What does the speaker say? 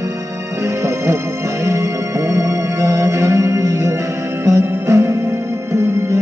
Ang tagumpay na bunga ng iyong pagpupunyagi.